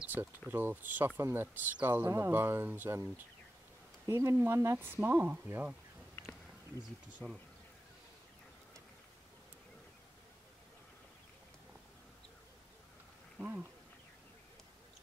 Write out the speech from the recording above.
That's it. It'll soften that skull and the bones and... Even one that small. Yeah. Easy to swallow. Wow.